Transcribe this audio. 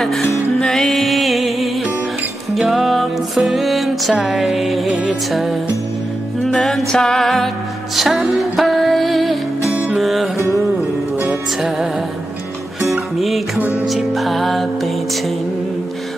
ไหน ยอมฝืนใจ เธอ เดินจากฉันไป เมื่อรู้ว่าเธอ มีคนที่พาไปถึง